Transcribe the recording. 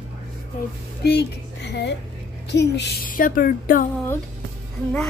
My big pet, King Shepherd dog. And that.